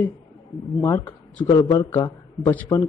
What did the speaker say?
Mark Zuckerberg का बचपन।